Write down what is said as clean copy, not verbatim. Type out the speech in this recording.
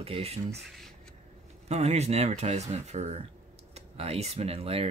Applications. Oh, and here's an advertisement for Eastman and Laird.